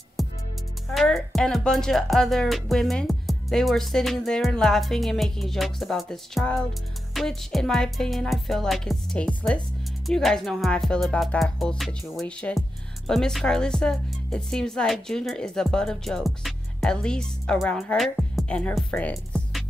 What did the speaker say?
Her and a bunch of other women, they were sitting there and laughing and making jokes about this child, which in my opinion, I feel like it's tasteless. You guys know how I feel about that whole situation. But Miss Karlissa, it seems like Junior is the butt of jokes, at least around her and her friends.